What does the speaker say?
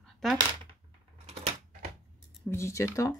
Tak? Widzicie to?